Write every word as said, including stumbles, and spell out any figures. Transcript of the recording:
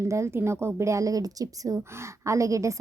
ತಿನ್ನೋಕೆ ಹೋಗ್ಬೇಡಿ. ಆಲೂಗೆಡ್ಡೆ ಚಿಪ್ಸು, ಆಲೂಗೆಡ್ಡೆ.